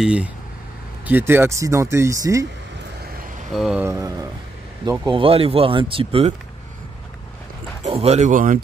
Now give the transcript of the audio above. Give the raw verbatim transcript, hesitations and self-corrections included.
Qui était accidenté ici. Euh, donc on va aller voir un petit peu. On va aller voir un petit